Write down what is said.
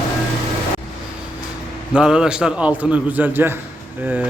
Arkadaşlar altını güzelce.